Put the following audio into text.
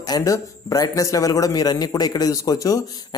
And brightness level కూడా మీరు అన్ని కూడా ఇక్కడే చూసుకోవచ్చు.